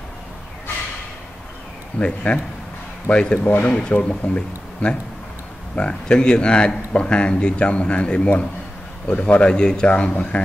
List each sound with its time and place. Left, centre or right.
2.0 s speech: left
5.8 s speech: centre